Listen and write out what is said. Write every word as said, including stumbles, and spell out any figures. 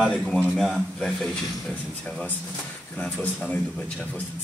Cum o numea prea fericită Preasfinția voastră, când a fost la noi după ce a fost în